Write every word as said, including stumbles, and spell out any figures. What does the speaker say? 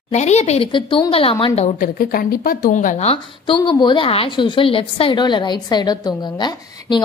நிறைய பேருக்கு தூங்கலாமான்னு டவுட் இருக்கு. கண்டிப்பா தூங்கலாம். தூங்கும்போது as usual left சைடோ இல்லை ரைட் சைடோ தூங்குங்க. நீங்க.